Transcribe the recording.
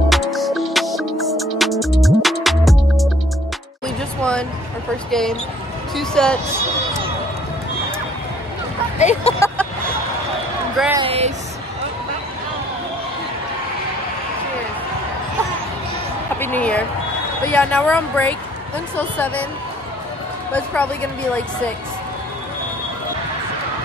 We just won our first game. 2 sets. Grace. Cheers. Happy New Year. But yeah, now we're on break until 7. But it's probably gonna be like 6.